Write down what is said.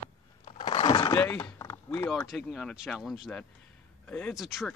So today we are taking on a challenge that it's a trick.